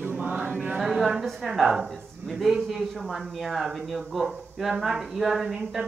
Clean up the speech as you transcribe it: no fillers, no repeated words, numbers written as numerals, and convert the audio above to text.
So you understand all this. Videsheshu manya, when you go, you are not, you are an